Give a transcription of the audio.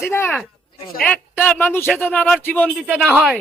না, একটা মানুষের জন্য আবার জীবন দিতে না হয়।